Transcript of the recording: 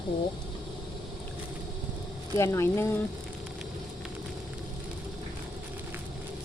หก เกลือหน่อยนึง